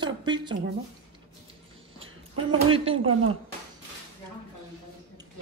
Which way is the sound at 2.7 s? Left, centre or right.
Centre.